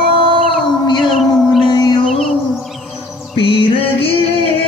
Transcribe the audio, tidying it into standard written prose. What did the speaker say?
യമുനയോ പിറകിലേ.